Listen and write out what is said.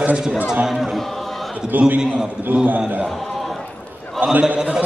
Festival time, the blooming of the blue vanda. Unlike other